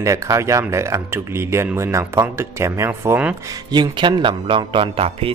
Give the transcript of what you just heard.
လႄႈ ၶၢဝ်းယၢမ်းလႂ် ဢမ်ႇထုၵ်ႇလီလဵၼ်ႈ မိူၼ်ၼင်ႇၽွင်းတိုၵ်ႉထႅမ်ႁႅင်းၾူၼ်း ယိင်ႈၶႅၼ်းလမ်ႇလွင်ႈတွၼ်ႈတႃႇၽေး